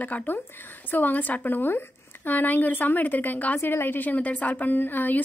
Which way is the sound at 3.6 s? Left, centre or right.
Left.